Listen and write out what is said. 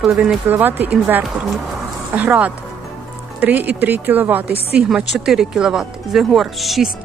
кВт інверторні. Град 3,3 кВт, Сігма 4 кВт, Зегор 6.